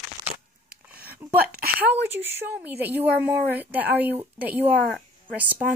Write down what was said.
But how would you show me that you are responsible?